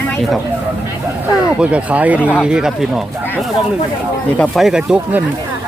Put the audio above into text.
นี่ครับ เพิ่นก็ขายดีดีครับพี่น้อง นี่ครับไฟกระจกเงิน